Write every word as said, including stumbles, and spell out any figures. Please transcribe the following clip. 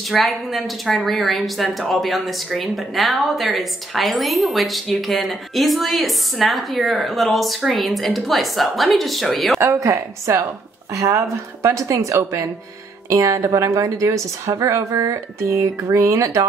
Dragging them to try and rearrange them to all be on the screen, but now there is tiling, which you can easily snap your little screens into place. So let me just show you. Okay, so I have a bunch of things open, and what I'm going to do is just hover over the green dot.